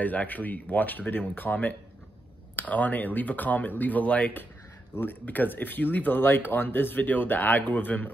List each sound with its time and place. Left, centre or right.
0.0 s speech: left